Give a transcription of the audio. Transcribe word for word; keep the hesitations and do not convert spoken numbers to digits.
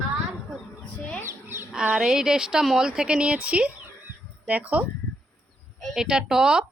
আর হচ্ছে আর এই ড্রেসটা মল থেকে নিয়েছি, দেখো এটা টপ।